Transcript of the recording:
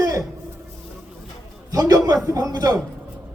성경 말씀 한 구절.